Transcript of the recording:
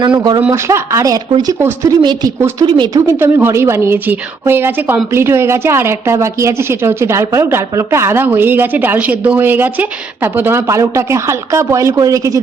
গরম মশলা আর অ্যাড করেছি কস্তুরি মেথি। কস্তুরি মেথিও কিন্তু আমি ঘরেই বানিয়েছি। হয়ে গেছে, কমপ্লিট হয়ে গেছে। আর একটা বাকি আছে, সেটা হচ্ছে ডাল পালক। ডাল পালকটা আধা হয়েই গেছে, ডাল সেদ্ধ হয়ে গেছে। তারপর তোমার পালকটাকে হালকা বয়েল করে রেখেছি।